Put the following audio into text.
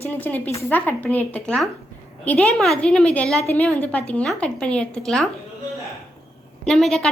சின்ன சின்ன பீசஸாக கட் பண்ணி எடுத்துக்கலாம். இதே மாதிரி நம்ம இது எல்லாத்தையுமே வந்து பார்த்திங்கன்னா கட் பண்ணி எடுத்துக்கலாம். நம்ம இதை கட்